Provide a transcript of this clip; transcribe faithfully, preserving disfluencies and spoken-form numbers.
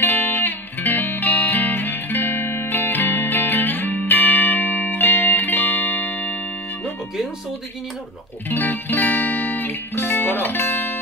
なんか幻想的になるな、こう。ミックスから。